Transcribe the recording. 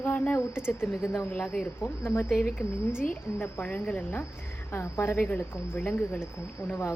ஊட்டச்சத்து மிகுந்தவங்களாக இருப்போம். நம்ம தேவைக்கு மிஞ்சி இந்த பழங்கள் எல்லாம் பறவைகளுக்கும் விலங்குகளுக்கும் உணவாகும்.